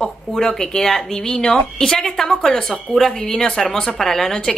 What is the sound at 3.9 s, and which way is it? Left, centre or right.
Speech, centre.